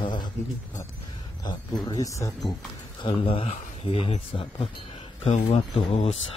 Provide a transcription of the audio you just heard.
Aṭṭha purisapuggalā, esa bhagavato